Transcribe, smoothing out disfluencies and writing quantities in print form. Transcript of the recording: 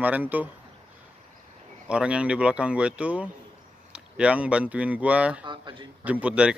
Kemarin tuh orang yang di belakang gue itu yang bantuin gue jemput dari.